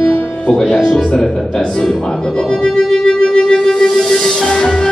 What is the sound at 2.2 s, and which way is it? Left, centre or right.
Music, centre.